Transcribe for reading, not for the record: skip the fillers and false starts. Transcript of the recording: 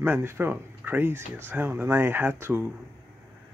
Man, it felt crazy as hell. And then I had to.